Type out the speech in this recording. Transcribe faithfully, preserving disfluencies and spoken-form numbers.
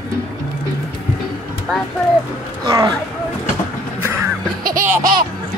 Bye, bye.